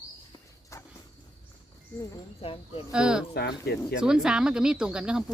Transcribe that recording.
037 เออ 037เขียน 03มันก็มีตรงกันกับของ